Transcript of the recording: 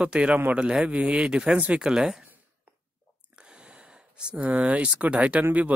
13 model है, ये defence vehicle है। इसको 2.5 टन भी।